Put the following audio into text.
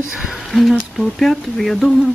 У нас 4:30, я дома.